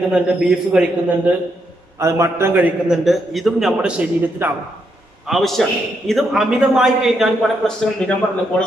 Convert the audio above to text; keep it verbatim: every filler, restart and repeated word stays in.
കഴിക്കുന്നുണ്ട്, ബീഫ് കഴിക്കുന്നുണ്ട്, അത് മട്ടൺ കഴിക്കുന്നുണ്ട്. ഇതും നമ്മുടെ ശരീരത്തിന് ആവശ്യമാണ്. ഇതും അമിതമായി കഴിഞ്ഞാൽ പല പ്രശ്നങ്ങളുണ്ട്. ഞാൻ പറഞ്ഞില്ല.